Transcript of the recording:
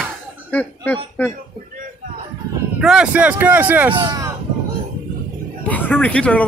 Gracias, gracias. Ricky Turtle.